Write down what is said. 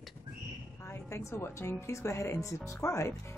Hi, thanks for watching. Please go ahead and subscribe.